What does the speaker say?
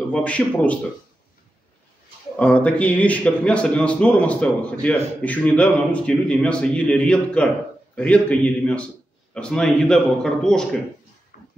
Вообще просто. А такие вещи, как мясо, для нас норма стала, хотя еще недавно русские люди мясо ели редко, редко ели мясо. Основная еда была картошка.